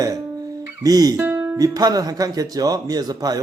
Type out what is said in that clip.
미, 미파는 한 칸 겠죠. 미에서 파.